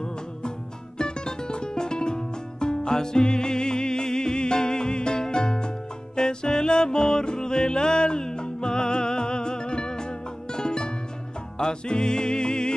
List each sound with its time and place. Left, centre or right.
0.9 s music: left